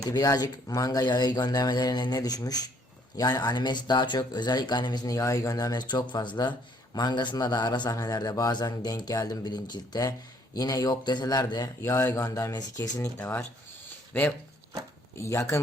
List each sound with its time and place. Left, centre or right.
0.0 s speech: left
5.1 s a man's voice: left
7.9 s speech: left
11.8 s speech: left
13.0 s speech: left
15.1 s speech: left